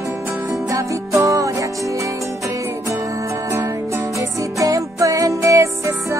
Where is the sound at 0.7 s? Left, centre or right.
Right.